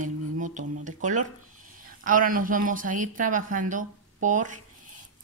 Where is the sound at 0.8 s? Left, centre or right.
Right.